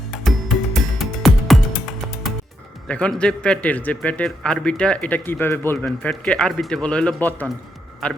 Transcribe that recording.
এখন যে পেটের আরবিটা এটা কিভাবে বলবেন? পেটকে আরবিতে বলা হলো বতন।